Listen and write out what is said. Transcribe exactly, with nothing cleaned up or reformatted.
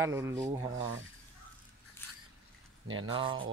Lú lú họ nè nó.